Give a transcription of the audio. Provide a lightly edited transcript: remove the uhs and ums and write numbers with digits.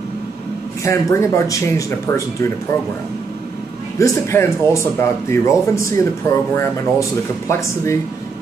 Can bring about change in a person doing the program. This depends also about the relevancy of the program and also the complexity.